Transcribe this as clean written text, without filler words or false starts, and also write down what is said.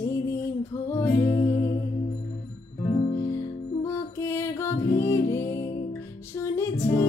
সেদিন ভোরে বুকের গভীরে শুনেছি।